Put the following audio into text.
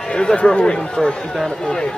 There's that girl who was in first. She's down at